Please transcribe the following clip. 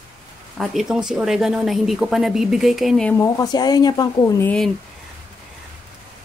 At itong si Oregano na hindi ko pa nabibigay kay Nemo kasi ayaw niya pang kunin.